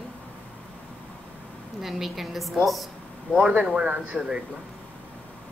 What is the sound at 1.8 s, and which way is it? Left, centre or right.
Speech, centre.